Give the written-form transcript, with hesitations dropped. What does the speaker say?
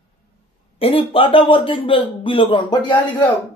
Any part of working below ground, but यहाँ लिख रहा है।